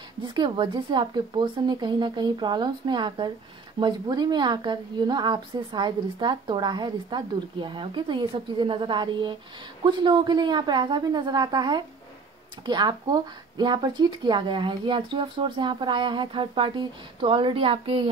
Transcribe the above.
जिसके वजह से आपके पर्सन ने कहीं ना कहीं प्रॉब्लम्स में आकर, मजबूरी में आकर आपसे शायद रिश्ता तोड़ा है, रिश्ता दूर किया है। ओके, तो ये सब चीज़ें नज़र आ रही है। कुछ लोगों के लिए यहाँ पर ऐसा भी नज़र आता है कि आपको यहाँ पर चीट किया गया है। जी हाँ, three of swords यहाँ पर आया है, थर्ड पार्टी तो ऑलरेडी आपके।